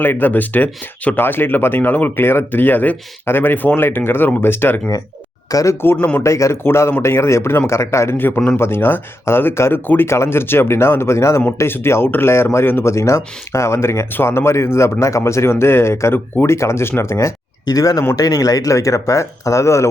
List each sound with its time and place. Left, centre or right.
0.0 s speech: left
5.5 s speech: left
5.8 s speech: left
17.7 s speech: left